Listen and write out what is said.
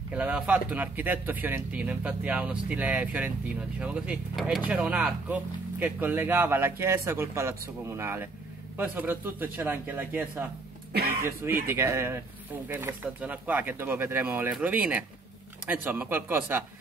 Che l'aveva fatto un architetto fiorentino, infatti ha uno stile fiorentino, diciamo così, e c'era un arco che collegava la chiesa col palazzo comunale. Poi soprattutto c'era anche la chiesa dei Gesuiti, che comunque in questa zona qua, che dopo vedremo le rovine. Insomma, qualcosa.